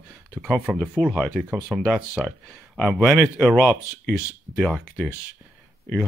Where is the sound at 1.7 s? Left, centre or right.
Centre.